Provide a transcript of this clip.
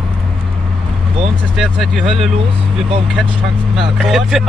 Bei uns ist derzeit die Hölle los. Wir bauen Catch-Tanks im Akkord.